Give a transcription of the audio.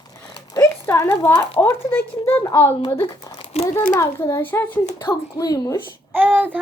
Üç tane var. Ortadakinden almadık. Neden arkadaşlar? Çünkü tavukluymuş. Evet.